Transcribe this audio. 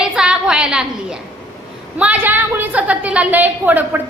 आग व्हायला लागली या. माझ्या आंघोळीचं तर तिला लय कोड पडत.